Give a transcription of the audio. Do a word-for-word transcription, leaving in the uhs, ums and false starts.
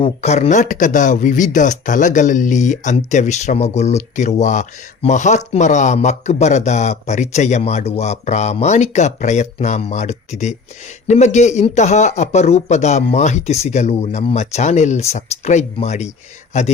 ಕರ್ನಾಟಕದ ವಿವಿಧ ಸ್ಥಳಗಳಲ್ಲಿ ಅಂತ್ಯವಿಶ್ರಮಗೊಳ್ಳುತ್ತಿರುವ ಮಹಾತ್ಮರ ಮಕ್ಬರದ ಪರಿಚಯ ಮಾಡುವ ಪ್ರಾಮಾಣಿಕ ಪ್ರಯತ್ನ ಮಾಡುತ್ತಿದೆ. ನಿಮಗೆ ಇಂತಹ ಅಪರೂಪದ ಮಾಹಿತಿ ಸಿಗಲು ನಮ್ಮ ಚಾನೆಲ್ ಸಬ್ಸ್ಕ್ರೈಬ್ ಮಾಡಿ. ಅದೇ.